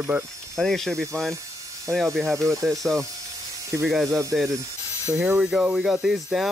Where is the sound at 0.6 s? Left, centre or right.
Centre.